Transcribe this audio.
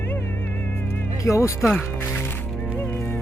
কি অবস্থা।